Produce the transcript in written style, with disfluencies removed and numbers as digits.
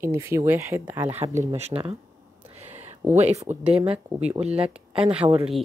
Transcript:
إن في واحد على حبل المشنقة وواقف قدامك وبيقولك أنا هوريك.